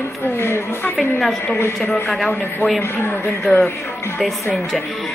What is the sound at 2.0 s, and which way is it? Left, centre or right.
Speech, centre.